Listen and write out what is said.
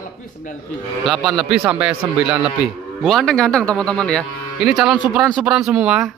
Lebih 9 lebih. 8 lebih sampai 9 lebih. Ganteng-ganteng teman-teman ya. Ini calon superan-superan semua.